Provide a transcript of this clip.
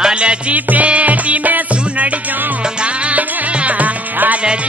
लालजी पेटी में सुनड़ियो लाया, लालजी।